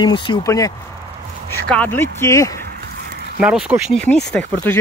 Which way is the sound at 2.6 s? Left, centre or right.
Right.